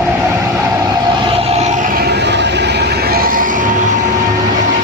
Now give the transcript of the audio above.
(no speech)